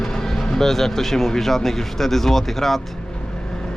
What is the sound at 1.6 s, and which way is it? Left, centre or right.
Speech, centre.